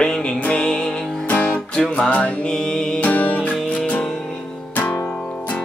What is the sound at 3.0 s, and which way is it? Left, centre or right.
Music, left.